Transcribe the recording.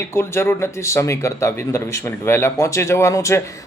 બિલકુલ જરૂર નથી. સમય કરતાં 15-20 મિનિટ વહેલા પહોંચી જવાનું છે.